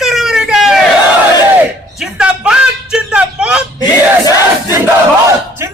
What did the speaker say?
ಅವರಿಗೆ ಜಿಂದಾಬಾದ್, ಜಿಂದಾಬಾದ್.